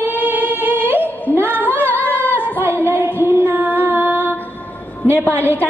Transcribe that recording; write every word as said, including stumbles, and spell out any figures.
नहोस् कहिल्यै खिन्न। नेपाली।